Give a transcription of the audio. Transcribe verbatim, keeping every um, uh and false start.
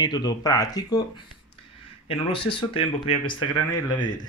Metodo pratico e nello stesso tempo crea questa granella, vedete.